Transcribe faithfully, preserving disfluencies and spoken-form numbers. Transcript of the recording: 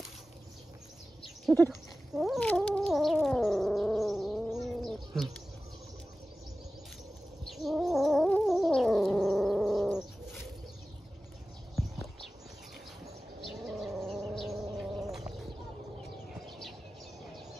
(no speech)